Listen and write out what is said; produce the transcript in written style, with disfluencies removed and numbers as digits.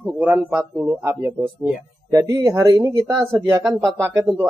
Ukuran 40 up ya bosku. Jadi hari ini kita sediakan 4 paket untuk